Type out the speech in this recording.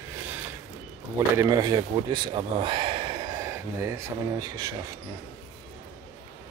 Obwohl Eddie Murphy ja gut ist, aber nee, das haben wir noch nicht geschafft. Ne?